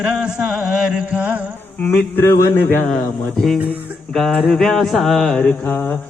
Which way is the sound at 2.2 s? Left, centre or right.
Left.